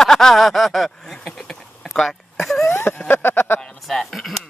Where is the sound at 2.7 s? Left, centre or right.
Left.